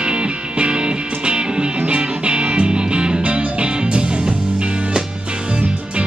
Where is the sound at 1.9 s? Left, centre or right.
Right.